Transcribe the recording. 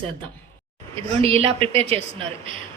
చేద్దాం. ఇదిగోండి ఇలా ప్రిపేర్ చేస్తున్నారు.